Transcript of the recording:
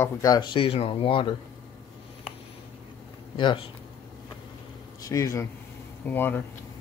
We got to season our water. Yes. Season water.